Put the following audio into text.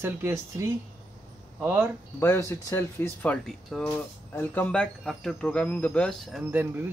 SLPS3 or BIOS itself is faulty. So I'll come back after programming the BIOS and then we will